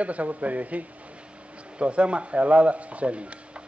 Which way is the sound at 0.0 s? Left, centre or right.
Right.